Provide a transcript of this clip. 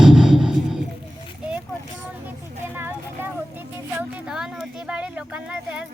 एक होती मुलगी, तिचे नाव लीला. होती ती चौथीत अन होती भाडी. लोकांना त्याच.